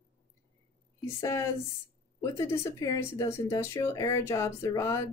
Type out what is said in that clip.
He says, with the disappearance of those industrial era jobs, the Rod